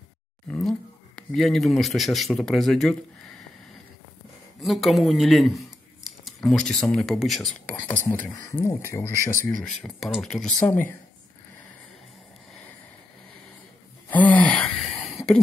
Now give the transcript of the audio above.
Ну, я не думаю, что сейчас что-то произойдет. Ну, кому не лень, можете со мной побыть, сейчас посмотрим. Ну, вот я уже сейчас вижу все, пароль тот же самый. В